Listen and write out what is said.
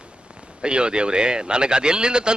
ಅಯ್ಯೋ ದೇವ್ರೇ, ನನಗೆ ಅದೆಲ್ಲಿಂದ ತಂದು.